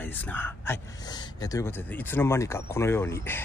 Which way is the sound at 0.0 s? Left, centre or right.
Centre.